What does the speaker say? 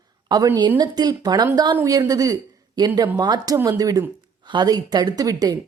அவன் எண்ணத்தில் பணம்தான் உயர்ந்தது என்ற மாற்றம் வந்துவிடும். அதை தடுத்து விட்டேன்.